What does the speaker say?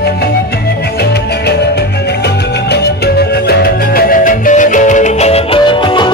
(no speech)